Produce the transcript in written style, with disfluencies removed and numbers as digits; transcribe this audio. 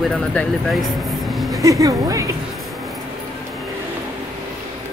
With on a daily basis. What?